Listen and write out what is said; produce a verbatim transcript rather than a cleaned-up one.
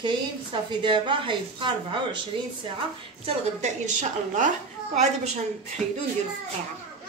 كاين صافي. دابا هيبقى أربعة وعشرين ساعة حتى الغدا ان شاء الله، وعاد باش نحيدو نديرو في القرعة.